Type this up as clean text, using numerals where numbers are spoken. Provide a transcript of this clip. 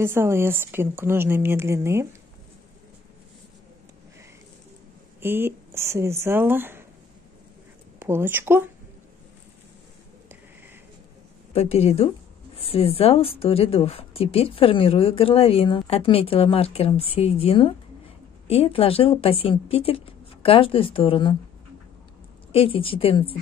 Связала я спинку нужной мне длины и связала полочку. По переду связала 100 рядов. Теперь формирую горловину. Отметила маркером середину и отложила по 7 петель в каждую сторону. Эти 14